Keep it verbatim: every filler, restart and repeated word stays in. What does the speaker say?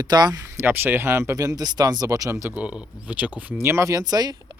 Ta, ja przejechałem pewien dystans, zobaczyłem, tego wycieków nie ma więcej.